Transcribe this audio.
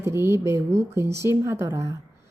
들이 매우 근심하더라.